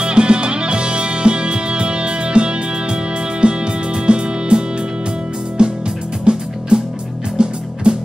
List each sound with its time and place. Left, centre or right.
0.0 s music: right